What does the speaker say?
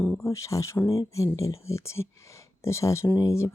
শাসনের প্যান্ডেল হয়েছে। তো শাসনের এই যে।